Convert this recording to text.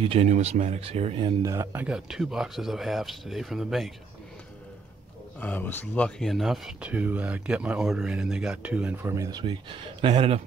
DJ Numismatix here, and I got two boxes of halves today from the bank. I was lucky enough to get my order in, and they got two in for me this week. And I had enough